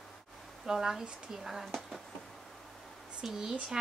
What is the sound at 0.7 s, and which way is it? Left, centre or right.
Speech, centre.